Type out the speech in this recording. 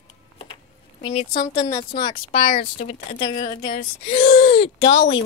We need something that's not expired. Stupid. There's Doughy.